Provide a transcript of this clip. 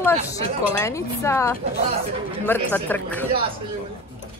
Šikolenica, mrtva trka.